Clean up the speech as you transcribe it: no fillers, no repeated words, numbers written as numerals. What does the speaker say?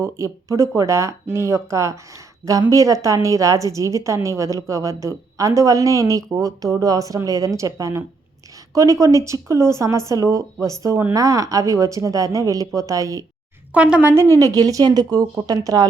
ఎప్పుడు కూడా నీ యొక్క గంభీరతాన్ని, రాజ జీవితాన్ని వదులుకోవద్దు. అందువల్లనే నీకు తోడు అవసరం లేదని చెప్పాను. కొన్ని కొన్ని చిక్కులు, సమస్యలు వస్తూ ఉన్నా అవి వచ్చిన దారినే వెళ్ళిపోతాయి. కొంతమంది నిన్ను గెలిచేందుకు కుతంత్రాలు.